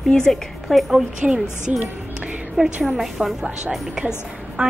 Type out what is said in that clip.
Music play. Oh, you can't even see. I'm gonna turn on my phone flashlight because I